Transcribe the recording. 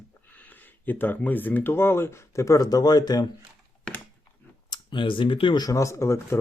І так, ми зімітували. Тепер давайте зімітуємо, що у нас.